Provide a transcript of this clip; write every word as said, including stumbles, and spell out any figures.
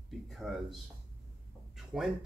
Because twenty.